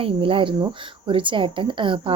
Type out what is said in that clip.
ടൈമിലായിരുന്നു ഒരു ചേട്ടൻ.